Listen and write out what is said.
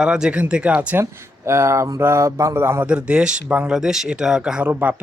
যারা যেখান থেকে আছেন, আমরা আমাদের দেশ বাংলাদেশ, এটা কাহারও বাপের।